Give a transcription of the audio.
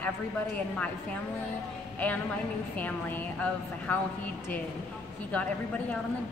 Everybody in my family and my new family of how he did. He got everybody out on the